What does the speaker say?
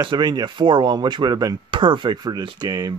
Castlevania 4 one, which would have been perfect for this game.